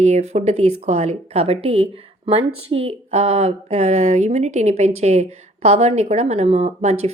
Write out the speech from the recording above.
Food తీసుకోవాలి. కాబట్టి మంచి ఇమ్యూనిటీని పెంచే పవర్ని కూడా మనము మంచి.